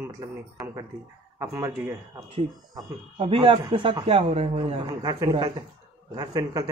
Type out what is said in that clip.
मतलब नहीं, काम कर दीजिए, आप मत जाइए। आप ठीक। अभी आपके साथ क्या हो रहा है? हम घर से निकलते।